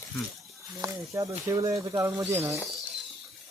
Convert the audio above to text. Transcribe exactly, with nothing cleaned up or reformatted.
नाही, शादून सेवेला यायचं कारण म्हणजे आहे ना.